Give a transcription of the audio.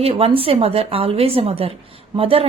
Once a mother, always a mother. Mother.